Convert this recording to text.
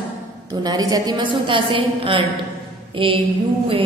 તો નારી જાતિમાં શું થશે? Aunt. AU.